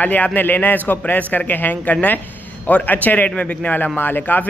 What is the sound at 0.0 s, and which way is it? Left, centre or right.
A man's voice, left.